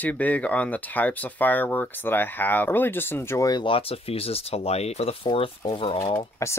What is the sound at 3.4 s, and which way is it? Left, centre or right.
Speech, left.